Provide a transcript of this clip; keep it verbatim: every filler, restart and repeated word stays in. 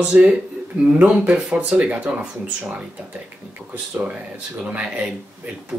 Non per forza legate a una funzionalità tecnica. Questo è, secondo me, è il, è il punto.